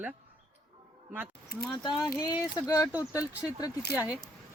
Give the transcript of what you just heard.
मग आता हे सगळं टोटल क्षेत्र किती आहे?